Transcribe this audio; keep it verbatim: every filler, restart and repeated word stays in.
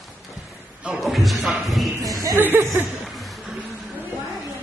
Oh, okay, she's on her feet. This is serious.